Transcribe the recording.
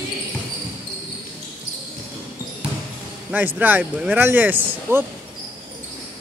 Nice drive. Miralles. Up.